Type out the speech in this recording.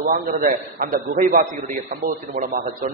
வாங்கிறத அந்த குகைவாசிகளுடைய சம்பவத்தின் மூலமாக சொன்ன.